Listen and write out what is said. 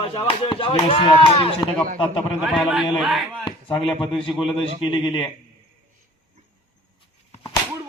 श्रेयस अप्रतिम षटक आतापर्यंत पाहायला मिळालंय. चांगल्या पद्धतीची गोलंदाजी केली गेली आहे.